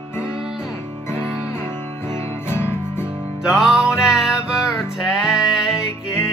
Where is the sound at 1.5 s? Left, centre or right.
Left.